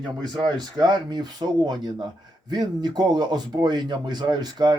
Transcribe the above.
Ізраїльської армії в Солоніна. Він ніколи озброєнням ізраїльської